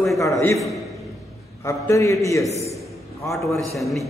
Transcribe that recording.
काढा. If after 8 years, 8 वर्षांनी.